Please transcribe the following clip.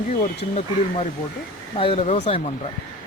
ஒரு சின்ன குடில் மாதிரி போட்டு நான் இதில் விவசாயம் பண்ணுறேன்.